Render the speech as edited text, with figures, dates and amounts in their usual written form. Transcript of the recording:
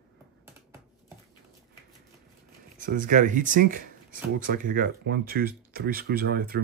So it's got a heatsink. So it looks like I got 1, 2, 3 screws already through.